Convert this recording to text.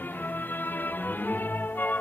(no speech)